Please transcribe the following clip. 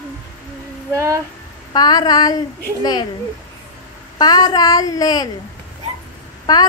Parallel. Parallel.